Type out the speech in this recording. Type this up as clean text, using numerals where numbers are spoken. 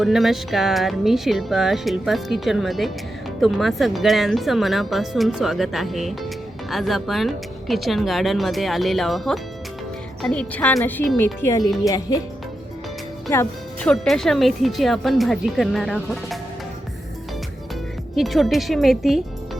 नमस्कार, मी शिल्पा, शिल्पास किचनमध्ये तुम्हा सगळ्यांचं मनापासून स्वागत आहे. आज आपण किचन गार्डनमध्ये आलेलो आहोत आणि छान अशी मेथी आलेली आहे. ह्या छोट्याशा मेथीची आपण भाजी करणार आहोत. ही छोटीशी मेथी.